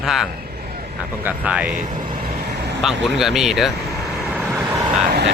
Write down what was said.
ทาง เพิ่นก็ขาย ฝั่งพุ้นก็มีเด้อ แต่